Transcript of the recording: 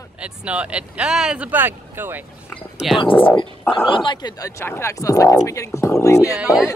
It's not. There's a bug. Go away. Yeah. I bought like a jacket because I was like, it's been getting cold lately at night.